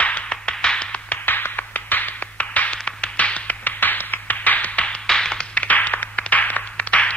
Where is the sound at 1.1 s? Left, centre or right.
Left.